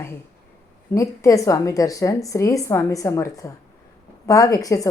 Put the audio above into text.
आहे. नित्य स्वामी दर्शन. श्री स्वामी समर्थ. भाग 104.